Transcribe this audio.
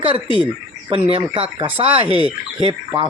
करतील, पण नेमका कसा आहे हे पाहू.